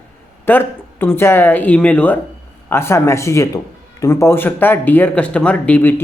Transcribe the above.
तर तुमच्या ईमेलवर असा मॅसेज येतो. तुम्ही पाहू शकता, "Dear customer, DBT."